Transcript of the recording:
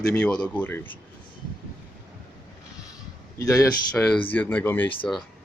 Dymiło do góry już. Idę jeszcze z jednego miejsca.